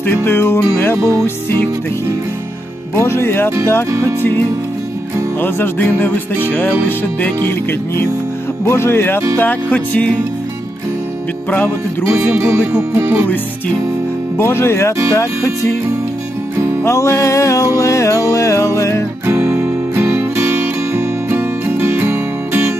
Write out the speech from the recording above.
Пустити у небо усіх птахів. Боже, я так хотів, але завжди не вистачає лише декілька днів. Боже, я так хотів відправити друзям велику купу листів. Боже, я так хотів, але, але, але, але.